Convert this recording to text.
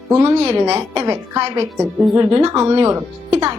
Bunun yerine evet kaybettin, üzüldüğünü anlıyorum. Bir dahaki